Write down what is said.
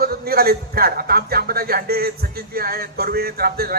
निघाले फॅड. आता आमचे अंबादाजी हांडे आहेत, सचिनजी आहेत, थोरवे आहेत, रामदेव.